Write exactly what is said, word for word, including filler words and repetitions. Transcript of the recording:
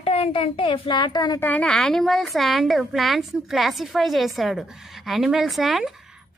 ఏంటంటే ప్లాటో అనేట ఆయన animals and plants classify చేశాడు. Animals and.